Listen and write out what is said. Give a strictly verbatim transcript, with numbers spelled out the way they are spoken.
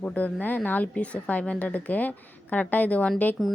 போட்டிருந்தேன். நாலு piece five ஹண்ட்ரடுக்கு. கரெக்டாக இது ஒன் டேக்கு.